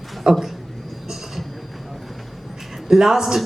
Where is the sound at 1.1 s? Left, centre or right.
Centre.